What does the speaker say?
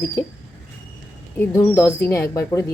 দিকে এই ধরুন 10 দিনে একবার করে।